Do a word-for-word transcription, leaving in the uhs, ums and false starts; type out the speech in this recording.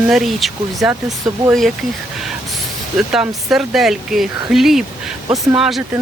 На річку, взяти з собою яких там сердельки, хліб, посмажити.